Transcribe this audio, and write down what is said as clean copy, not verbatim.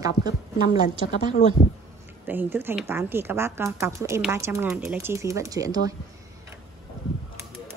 Cọc gấp 5 lần cho các bác luôn. Về hình thức thanh toán thì các bác cọc giúp em 300.000 để lấy chi phí vận chuyển thôi.